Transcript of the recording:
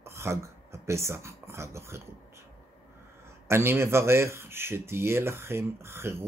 חג הפסח, חג החירות. אני מברך שתהיה לכם חירות.